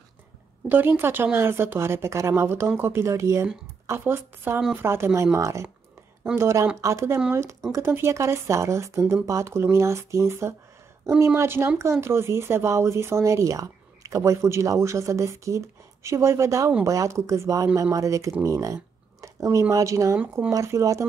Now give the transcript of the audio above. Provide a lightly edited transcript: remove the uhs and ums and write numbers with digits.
Dorința cea mai arzătoare pe care am avut-o în copilărie a fost să am un frate mai mare. Îmi doream atât de mult încât în fiecare seară, stând în pat cu lumina stinsă, îmi imaginam că într-o zi se va auzi soneria, că voi fugi la ușă să deschid și voi vedea un băiat cu câțiva ani mai mare decât mine. Îmi imaginam cum m-ar fi luat în